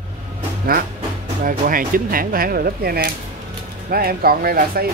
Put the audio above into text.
Đó, đây của hàng chính hãng của hãng là nha anh em. Đó, em còn đây là size.